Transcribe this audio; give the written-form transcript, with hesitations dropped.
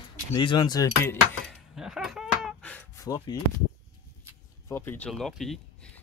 These ones are a bit floppy. Floppy jalopy.